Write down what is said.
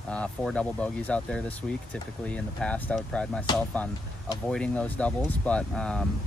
Four double bogeys out there this week. Typically in the past, I would pride myself on avoiding those doubles, but